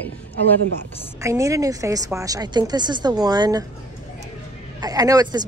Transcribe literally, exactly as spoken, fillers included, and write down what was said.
eleven bucks. I need a new face wash. I think this is the one. I, I know it's this.